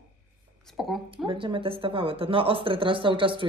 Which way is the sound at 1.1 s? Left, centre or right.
Centre.